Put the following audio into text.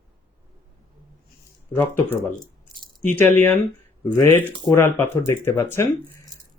রক্তপ্রবাল, Italian red coral পাথর দেখতে পাচ্ছেন।